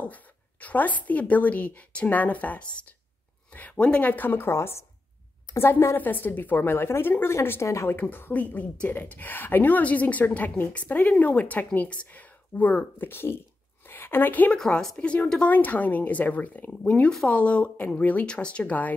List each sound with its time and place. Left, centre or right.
0.0 s speech: left
7.6 s speech: left
7.9 s a woman's voice: left
14.6 s speech: centre
15.0 s speech: left